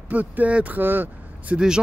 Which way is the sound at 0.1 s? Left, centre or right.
Right.